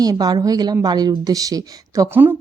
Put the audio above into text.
বার হয়ে গেলাম বাড়ির উদ্দেশ্যে। তখনও।